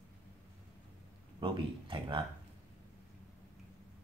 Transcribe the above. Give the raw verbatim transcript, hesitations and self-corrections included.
Robbie 停啦。